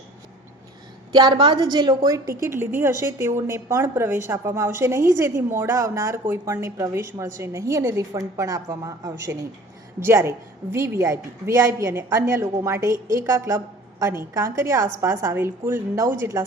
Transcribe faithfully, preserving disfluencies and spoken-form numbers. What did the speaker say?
ત્યારબાદ જે લોકોએ ટિકિટ લીધી હશે તેઓને પણ પ્રવેશ આપવામાં આવશે નહીં, જેથી મોડા આવનાર કોઈ પણને પ્રવેશ મળશે નહીં અને રિફંડ પણ આપવામાં આવશે નહીં. જ્યારે વીવીઆઈપી, વીઆઈપી અને અન્ય લોકો માટે એકા ક્લબ અને કાંકરિયા આસપાસ આવેલ કુલ નવ જેટલા.